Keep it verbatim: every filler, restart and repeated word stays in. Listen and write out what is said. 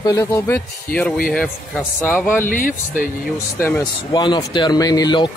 A little bit. Here we have cassava leaves. They use them as one of their many local